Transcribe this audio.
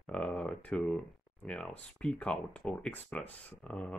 to speak out or express.